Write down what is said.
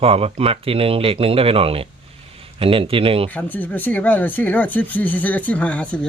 พ่อมักที่หนึ่งเลขหนึ่งได้พี่น้องนี่ อันเน้นที่หนึ่ง คันสิไปซื้อไว้แล้วซื้อรถ14 41 15 51